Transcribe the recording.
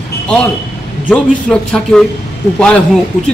और जो भी सुरक्षा के उपाय हों उचित।